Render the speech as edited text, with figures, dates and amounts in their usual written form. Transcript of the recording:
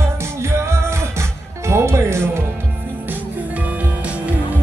好美哦。